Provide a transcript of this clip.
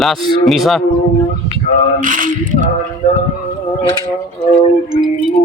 Last misa.